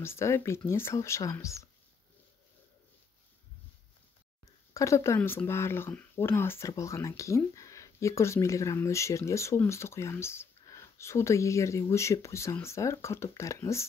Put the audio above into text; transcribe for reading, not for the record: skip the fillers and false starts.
Бетіне салып шығамыз. Картоптарымыздың барлығын орналастырып алғаннан кейін 200 мг мөлшерінде суымызды құямыз. Суды егер де өлшеп құйсаңыздар, картоптарыңыз.